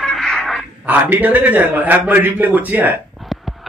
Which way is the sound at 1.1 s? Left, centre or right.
Right.